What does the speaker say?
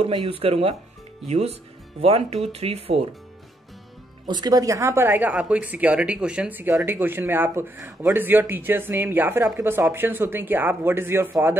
मैं यूज करूंगा, यूज 1234। उसके बाद यहाँ पर आएगा आपको एक security question. Security question में आप what is your teacher's name, या फिर आपके पास ऑप्शंस होते हैं कि आप what is your father.